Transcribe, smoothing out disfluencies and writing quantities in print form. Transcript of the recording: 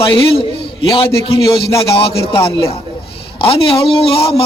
येईल या देखील योजना गावाकरता आणल्या. आणि हळूहळू हा.